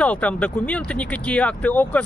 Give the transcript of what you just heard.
Там документы, никакие акты.